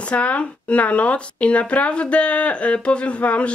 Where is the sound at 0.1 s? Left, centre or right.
Left.